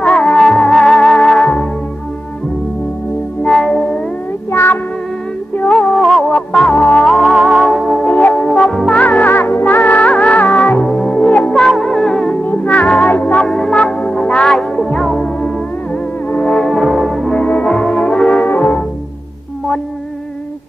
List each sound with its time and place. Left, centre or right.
0.2 s music: centre
3.4 s music: centre
4.5 s meow: left
5.7 s music: centre
8.0 s music: left
9.2 s music: left
11.5 s music: centre
12.4 s music: left
13.4 s music: centre
15.1 s music: left
16.6 s brass instrument: centre
17.3 s brass instrument: left
18.4 s brass instrument: left